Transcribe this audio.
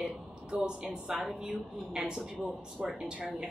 It goes inside of you, and some people squirt internally.